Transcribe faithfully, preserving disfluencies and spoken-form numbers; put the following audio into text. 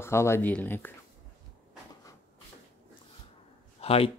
Холодильник. High.